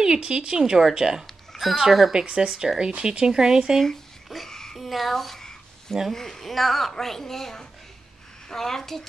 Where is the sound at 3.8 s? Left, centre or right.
Centre.